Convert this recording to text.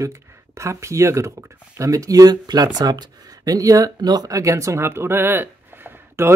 Stück Papier gedruckt, damit ihr Platz habt, wenn ihr noch Ergänzung habt oder